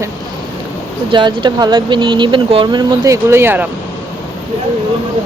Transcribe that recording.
তো যার যেটা ভালো লাগবে নিয়ে নেবেন, গরমের মধ্যে এগুলোই আরাম।